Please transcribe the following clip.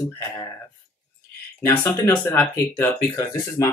Have. Now, something else that I picked up, because this is my